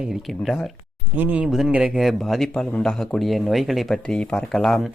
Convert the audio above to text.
இருக்கின்றார். இனி புதன் கிரக பாதிப்பால் உண்டாகக்கூடிய நோய்களை பற்றி பார்க்கலாம்.